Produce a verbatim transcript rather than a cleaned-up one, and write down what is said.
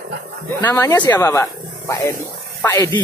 Namanya siapa, Pak? Pak Edi. Pak Edi.